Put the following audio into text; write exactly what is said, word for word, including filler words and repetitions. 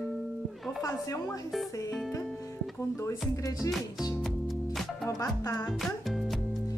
Vou fazer uma receita com dois ingredientes: uma batata.